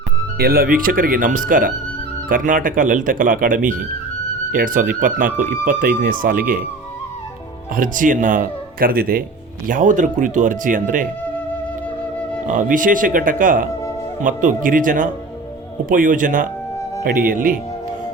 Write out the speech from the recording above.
ಎಲ್ಲ ವೀಕ್ಷಕರಿಗೆ ನಮಸ್ಕಾರ. ಕರ್ನಾಟಕ ಲಲಿತಕಲಾ ಅಕಾಡೆಮಿ 2024-25ನೇ ಸಾಲಿಗೆ ಅರ್ಜಿಯನ್ನು ಕರೆದಿದೆ. ಯಾವುದರ ಕುರಿತು ಅರ್ಜಿ ಅಂದರೆ, ವಿಶೇಷ ಘಟಕ ಮತ್ತು ಗಿರಿಜನ ಉಪಯೋಜನಾ ಅಡಿಯಲ್ಲಿ.